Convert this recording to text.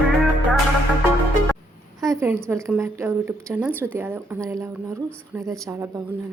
Hi friends, welcome back to our YouTube channel Shruti Yadav. అందరు ఎలా ఉన్నారు? So నేనైతే చాలా బాగున్నాను.